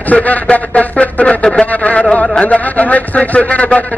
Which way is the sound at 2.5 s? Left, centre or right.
Left.